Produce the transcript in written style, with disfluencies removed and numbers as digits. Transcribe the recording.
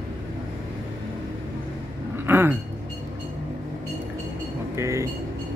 Oke.